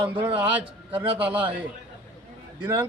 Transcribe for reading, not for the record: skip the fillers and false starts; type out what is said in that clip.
आंदोलन आज करण्यात आलं आहे. दिनांक.